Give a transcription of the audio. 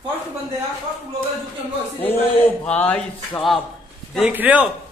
First बंदे यार, first blogger जो कि हम लोग ऐसे। ओ भाई साहब देख रहे हो?